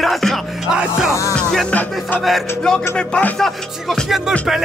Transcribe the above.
Asa, asa, tiendas de saber lo que me pasa, sigo siendo el.